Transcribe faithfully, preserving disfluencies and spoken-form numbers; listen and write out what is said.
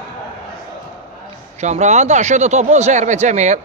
Kamran daşıdı topu, zərbə Cəmil.